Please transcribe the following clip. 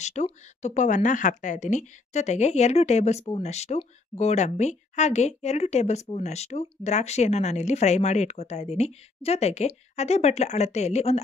ಅಷ್ಟು ತುಪ್ಪವನ್ನು ಹಾಕ್ತಾ ಇದ್ದೀನಿ. ಜೊತೆಗೆ 2 ಟೇಬಲ್ ಸ್ಪೂನಷ್ಟು ಗೋಡಂಬಿ ಹಾಗೆ 2 ಟೇಬಲ್ ಸ್ಪೂನಷ್ಟು ದ್ರಾಕ್ಷಿಯನ್ನು ನಾನಿಲ್ಲಿ ಫ್ರೈ ಮಾಡಿ ಇಟ್ಕೋತಾ ಇದ್ದೀನಿ. ಜೊತೆಗೆ ಅದೇ ಬಟ್ಲ ಅಳತೆಯಲ್ಲಿ ಒಂದು